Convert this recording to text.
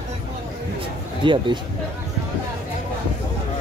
দিয়া দিই।